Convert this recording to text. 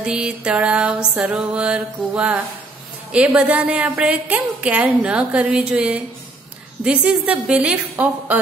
નદી, તળાવ, સરોવર, કૂવા, એ બધાને આપણે કેમ કેર ન કરવી જોઈએ? This is the belief of.